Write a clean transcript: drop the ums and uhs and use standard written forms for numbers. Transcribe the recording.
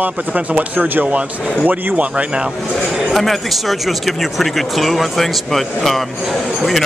But depends on what Sergio wants. What do you want right now? I mean, I think Sergio's given you a pretty good clue on things, but you know.